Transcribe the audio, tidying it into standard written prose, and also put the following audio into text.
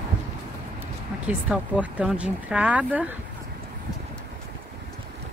Aqui está o portão de entrada.